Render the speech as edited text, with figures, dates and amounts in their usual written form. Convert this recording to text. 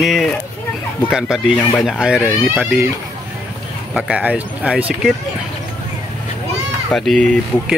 Ini bukan padi yang banyak air ya, ini padi pakai air sedikit, padi bukit.